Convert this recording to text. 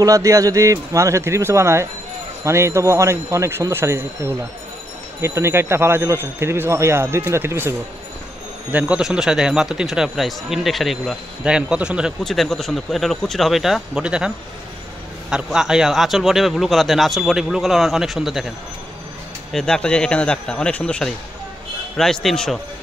এগুলা দিয়া যদি মানুষের থ্রি পিস বানায়, মানে তবু অনেক অনেক সুন্দর শাড়ি এগুলা। এটা নিকাইটটা ফালাই দিল থ্রি পিস, ইয়া দুই তিনটা থ্রি পিস এগুলো। দেন কত সুন্দর শাড়ি দেখেন, মাত্র 300 টাকা প্রাইস, ইনটেক শাড়ি এগুলো। দেখেন কত সুন্দর কুচি, দেন কত সুন্দর। এটা হলো কুচিটা হবে, এটা বডি দেখেন। আর আঁচল বডি হবে ব্লু কালার, দেন আঁচল body blue colour অনেক সুন্দর দেখেন। এই দাগটা যে এখানে দাগটা অনেক সুন্দর শাড়ি, প্রাইস 300।